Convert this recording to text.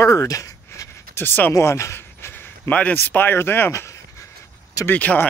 Word to someone might inspire them to be kind.